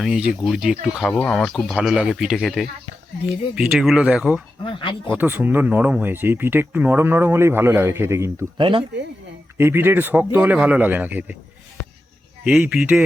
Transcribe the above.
আমি এই যে গুড় দিয়ে একটু খাবো, আমার খুব ভালো লাগে পিঠে খেতে। পিঠেগুলো দেখো কত সুন্দর নরম হয়েছে। এই পিঠে একটু নরম নরম হলেই ভালো লাগে খেতে কিন্তু, তাই না? এই পিঠে একটু শক্ত হলে ভালো লাগে না খেতে। এই পিঠে।